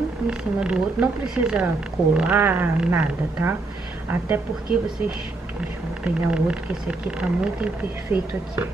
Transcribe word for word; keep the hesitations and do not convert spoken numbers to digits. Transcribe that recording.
Em cima do outro, não precisa colar nada, tá? Até porque vocês... Deixa eu pegar o outro, que esse aqui tá muito imperfeito aqui.